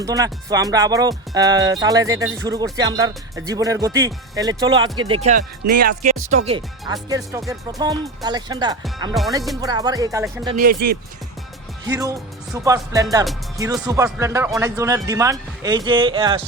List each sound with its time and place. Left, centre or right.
0.0 s speech: centre
10.6 s speech: right
11.9 s speech: centre